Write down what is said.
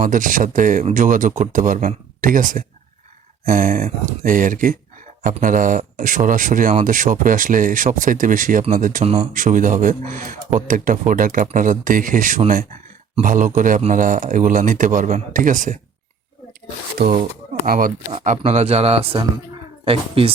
আমাদের সাথে যোগাযোগ করতে পারবেন, ঠিক আছে। এই আর কি, আপনারা সরাসরি আমাদের শপে আসলে সবচাইতে বেশি আপনাদের জন্য সুবিধা হবে। প্রত্যেকটা প্রোডাক্ট আপনারা দেখে শুনে ভালো করে আপনারা এগুলা নিতে পারবেন, ঠিক আছে। তো আবার আপনারা যারা আছেন এক পিস।